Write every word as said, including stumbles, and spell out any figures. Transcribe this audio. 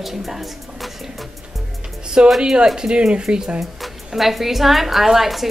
Coaching basketball this year. So what do you like to do in your free time? In my free time, I like to